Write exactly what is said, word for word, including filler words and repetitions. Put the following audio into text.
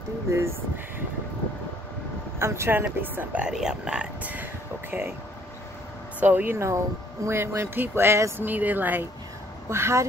Do this. I'm trying to be somebody I'm not, okay? So, you know, when, when people ask me, they're like, well, how do